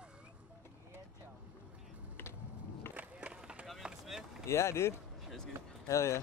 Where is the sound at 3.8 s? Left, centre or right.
Centre.